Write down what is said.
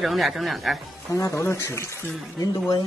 整点，整两袋。咱家都能吃，人多呀。